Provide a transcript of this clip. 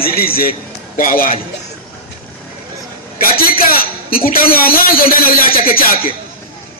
Zilize kwa awali. Katika mkutano wa mwanzo ndani ya wilaya Chake Chake.